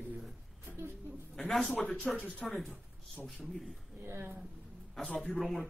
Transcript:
And that's what the church is turning to, social media. Yeah. That's why people don't want to